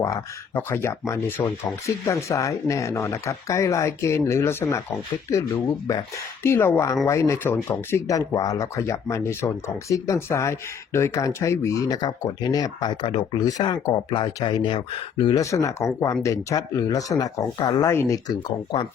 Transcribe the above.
วา เราขยับมาในโซนของซีกด้านซ้ายแน่นอนนะครับ guideline เกณฑ์หรือลักษณะของ pattern หรือรูปแบบที่เราวางไว้ในโซนของซีกด้านขวา เราขยับมาในโซนของซีกด้านซ้าย โดยการใช้หวีนะครับกดให้แนบปลายกระดก หรือสร้างกรอบลายชายแนว หรือลักษณะของความเด่นชัด หรือลักษณะของการไล่ในกึ่งของความ